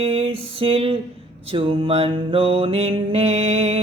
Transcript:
കുരിശിൽ ചുമന്നു നിന്നെ.